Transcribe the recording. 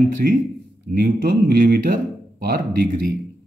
3 newton millimetre per degree.